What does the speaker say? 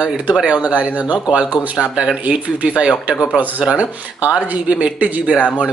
എടുത്തു പറയാവുന്ന കാര്യം എന്ന് പറഞ്ഞാൽ Qualcomm Snapdragon 855 octa-core പ്രോസസ്സറാണ്. 6 GB 8 GB റാമുമാണ്.